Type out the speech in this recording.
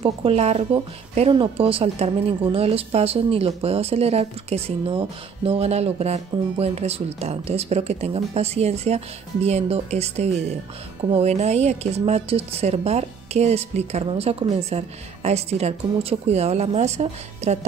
Poco largo, pero no puedo saltarme ninguno de los pasos ni lo puedo acelerar porque si no, no van a lograr un buen resultado. Entonces espero que tengan paciencia viendo este video. Como ven ahí, aquí es más de observar que de explicar. Vamos a comenzar a estirar con mucho cuidado la masa, tratando